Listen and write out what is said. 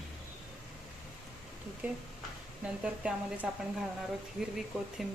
ठीक आहे. नंतर त्यामध्येच आपण घालणार आहोत हिरवी कोथिंबीर.